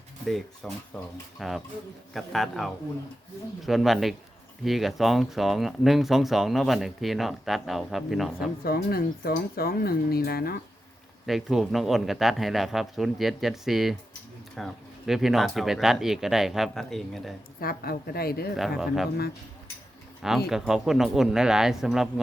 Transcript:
เลข22 ครับ กระตัดเอา ส่วนบ้านเลขที่กับ22 122เนาะบ้านเลขที่เนาะตัดเอาครับพี่น้องครับ 22 1221นี่ล่ะเนาะ เลขทูบน้องอ้นก็ตัดให้แล้วครับ0774 ครับ หรือพี่น้องสิไปตัดอีกก็ได้ครับ ตัดเองก็ได้ ซับเอาก็ได้เด้อ ซับเอา ค่ะคัน ครับ บ่มัก เอาก็ขอบคุณน้องอุ่นหลาย ๆสำหรับ